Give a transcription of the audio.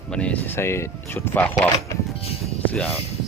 บัดนี้สิใส่ชุดฝาครอบ เสื้อ